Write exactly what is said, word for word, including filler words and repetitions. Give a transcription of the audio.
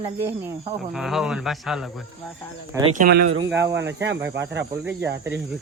દેહની હો હો. હા, હો, ભાષા અલગ હોય. ભાષા અલગ. હવે મને રૂંગા આવવાના છે ભાઈ, પાથરા પલળી ગયા ત્રીસ.